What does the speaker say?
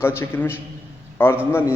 Çekilmiş. Ardından.